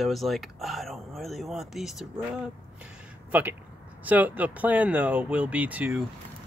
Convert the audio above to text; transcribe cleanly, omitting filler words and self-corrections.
I was like, I don't really want these to rub. Fuck it. So the plan though will be to